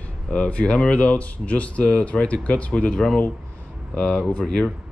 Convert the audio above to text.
If you hammer it out, just try to cut with the Dremel over here.